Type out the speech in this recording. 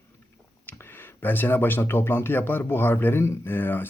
Ben sene başına toplantı yapar. Bu harflerin